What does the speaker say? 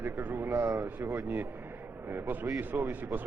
Я кажу, вона сьогодні по своїй совісті, по